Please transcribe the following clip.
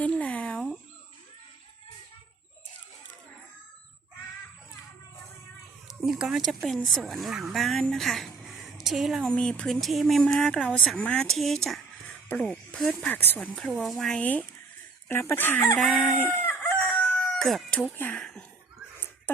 ขึ้นแล้ว นี่ก็จะเป็นสวนหลังบ้านนะคะ ที่เรามีพื้นที่ไม่มากเราสามารถที่จะปลูกพืชผักสวนครัวไว้ รับประทานได้ เกือบทุกอย่าง